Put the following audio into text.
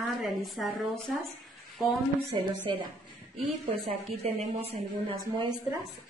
A realizar rosas con celoseda. Y pues aquí tenemos algunas muestras.